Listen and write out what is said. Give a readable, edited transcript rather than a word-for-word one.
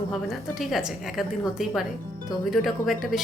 হবে না, তো ঠিক আছে, এক আধ দিন হতেই পারে। তো ভিডিওটা খুব একটা বেশি।